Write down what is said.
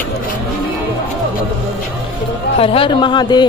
हर हर Mahadev.